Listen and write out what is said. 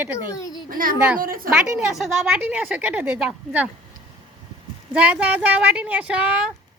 কেটে দে। দাও, বাটি নিয়ে আসো, যাও বাটি নিয়ে আসো, কেটে দে, যাও যাও যা যা যা, বাটি নিয়ে আসো।